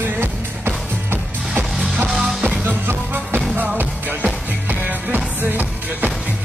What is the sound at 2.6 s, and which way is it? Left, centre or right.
Music, right.